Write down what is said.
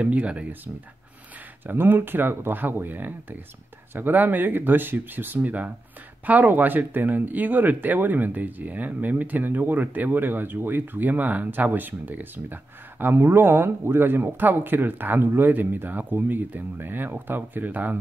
미가 되겠습니다. 자, 눈물키라고도 하고 예, 되겠습니다. 자, 그 다음에 여기 더 쉽습니다. 파로 가실 때는 이거를 떼버리면 되지. 맨 밑에 있는 요거를 떼버려 가지고 이 두 개만 잡으시면 되겠습니다. 아, 물론 우리가 지금 옥타브 키를 다 눌러야 됩니다. 고음이기 때문에 옥타브 키를 다.